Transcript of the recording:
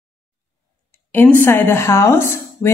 Inside the house,